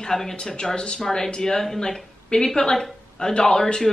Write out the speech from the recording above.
Having a tip jar is a smart idea, and like maybe put like $1 or $2.